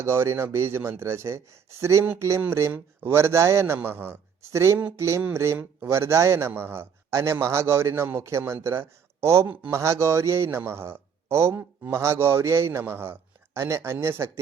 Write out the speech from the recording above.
ગૌરીનો બીજ મંત્ર છે શ્રીમ ક્લીમ રીમ વરદાય નમઃ, શ્રીમ ક્લીમ રીમ વરદાય નમઃ. અને મહાગૌરીનો મુખ્ય મંત્ર ઓમ મહાગૌર્યય નમઃ, ઓમ મહાગૌર્યય નમઃ. અને અન્ય શક્તિ.